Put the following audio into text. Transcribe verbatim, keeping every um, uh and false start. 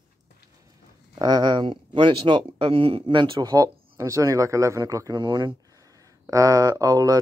Um, when it's not um, mental hot, and it's only like eleven o'clock in the morning, uh, I'll uh,